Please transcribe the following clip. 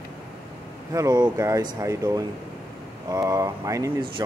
Hello guys, how you doing? My name is John.